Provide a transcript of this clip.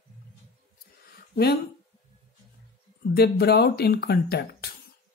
When they brought in contact.